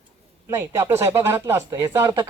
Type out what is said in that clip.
नाही, ते आपल्या स्वयंपाकघरातलं असतं. याचा अर्थ.